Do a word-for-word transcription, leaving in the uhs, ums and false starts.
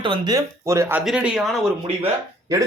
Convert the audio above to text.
வந்து ஒரு அதிரடியான ஒரு முடிவை.